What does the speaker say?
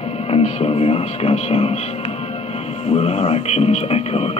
And so we ask ourselves, will our actions echo?